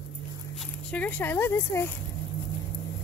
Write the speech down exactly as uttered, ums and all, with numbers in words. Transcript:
Sugar Shyla, this way.